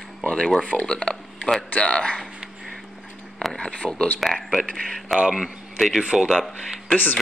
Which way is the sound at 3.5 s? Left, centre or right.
Left.